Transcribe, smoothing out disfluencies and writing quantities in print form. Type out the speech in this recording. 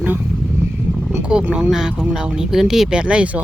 เนาะ โคกหนองนาของเรานี่พื้นที่8 ไร่